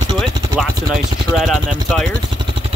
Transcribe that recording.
To it. Lots of nice tread on them tires.